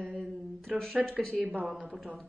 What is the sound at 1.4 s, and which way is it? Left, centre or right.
Speech, right.